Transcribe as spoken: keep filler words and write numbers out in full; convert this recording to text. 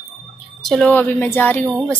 चलो अभी मैं जा रही हूँ बस।